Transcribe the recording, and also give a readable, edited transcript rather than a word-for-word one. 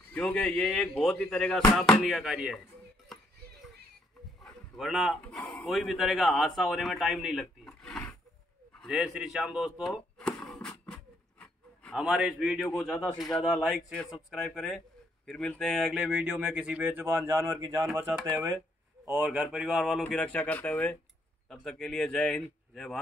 क्योंकि ये एक बहुत ही तरह का सावधानी का कार्य है, वरना कोई भी तरह का हादसा होने में टाइम नहीं लगती है। जय श्री श्याम दोस्तों, हमारे इस वीडियो को ज़्यादा से ज़्यादा like share subscribe करें। फिर मिलते हैं अगले वीडियो में किसी बेजुबान जानवर की जान बचाते हुए और घर परिवार वालों की रक्षा करते हुए। तब तक के लिए जय हिंद, जय भारत।